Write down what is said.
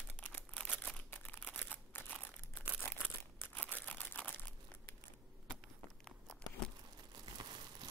(no speech)